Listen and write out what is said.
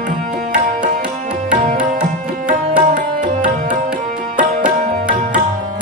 (no speech)